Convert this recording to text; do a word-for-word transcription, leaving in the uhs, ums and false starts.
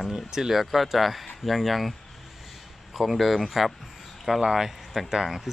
นี้ที่เหลือก็จะยังยัง คงเดิมครับ ก็ลายต่างๆ